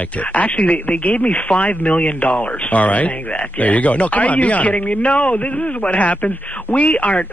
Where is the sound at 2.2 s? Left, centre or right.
Left.